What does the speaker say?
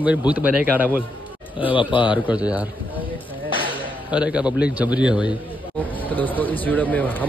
ભૂત બનાવી કાઢા બોલ. બાપા, સારું કરજો યાર. अरे का पब्लिक जबरी है भाई। तो दोस्तों, इस वीडियो में हम।